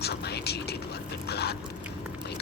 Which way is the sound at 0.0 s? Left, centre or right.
Left.